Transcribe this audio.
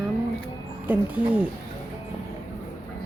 ำเต็มที่